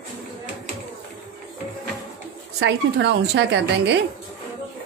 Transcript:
Side में थोड़ा ऊंचा कर देंगे।